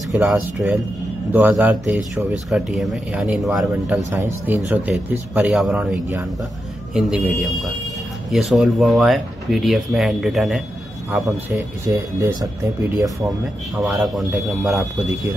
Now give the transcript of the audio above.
Class 12 2023-24 का TMA यानी environmental science 333 पर्यावरण विज्ञान का हिंदी मीडियम का ये सोल्व हुआ है। PDF में हैंड रिटन है, आप हमसे इसे ले सकते हैं PDF form में। हमारा कॉन्टैक्ट नंबर आपको दिख ही रहा।